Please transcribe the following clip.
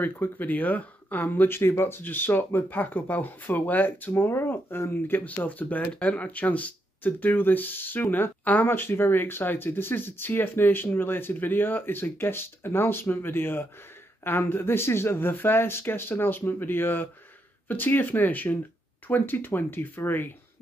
Very quick video. I'm literally about to just sort my pack up out for work tomorrow and get myself to bed. I haven't had a chance to do this sooner. I'm actually very excited. This is the TFNation related video. It's a guest announcement video. And this is the first guest announcement video for TFNation 2023.